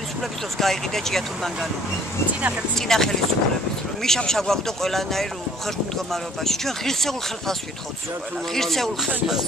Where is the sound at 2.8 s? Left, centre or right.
Centre.